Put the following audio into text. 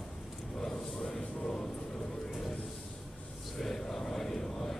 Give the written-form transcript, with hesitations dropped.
Благословен Бог, Света Мария.